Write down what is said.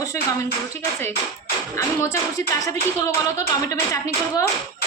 অবশ্যই কমেন্ট করো, ঠিক আছে? আমি মোচা করছি, তার সাথে কী করবো বলো তো? টমেটো চাটনি করবো।